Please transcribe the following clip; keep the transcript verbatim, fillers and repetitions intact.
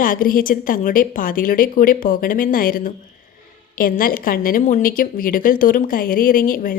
ആഗ്രഹിച്ചത് തങ്ങളുടെ പാതികളുടെ കൂടെ പോകണമെന്നായിരുന്നു. എന്നാൽ കണ്ണനും ഉണ്ണിക്കും വീടുകൾ തോറും കയറിയിറങ്ങി.